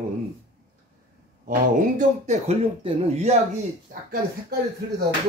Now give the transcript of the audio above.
옹정 때, 건륭 때는 유약이 약간 색깔이 틀리더라도.